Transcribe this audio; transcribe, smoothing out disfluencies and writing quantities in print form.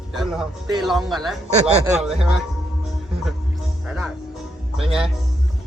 คุณลอง ตีลองก่อนนะ ลองก่อนเลยใช่ไหม ใช้ได้ เป็นไง?